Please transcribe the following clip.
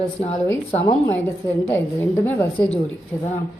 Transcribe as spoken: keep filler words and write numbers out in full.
Plus நாலு Y சமம் minus ரெண்டு ஐந்து. ரெண்டுமே வரிசை ஜோடி, சரிதானா?